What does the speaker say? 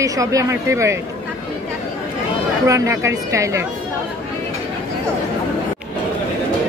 সবই আমার ফেভারিট, পুরান ঢাকার স্টাইলের।